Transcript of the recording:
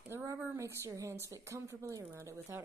The rubber makes your hands fit comfortably around it without